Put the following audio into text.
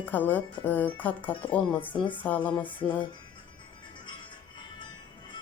Kalıp kat kat olmasını sağlamasını.